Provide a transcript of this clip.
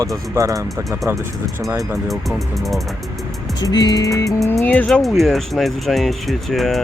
Z Uberem tak naprawdę się zaczyna i będę ją kontynuował. Czyli nie żałujesz najzwyczajniej w świecie.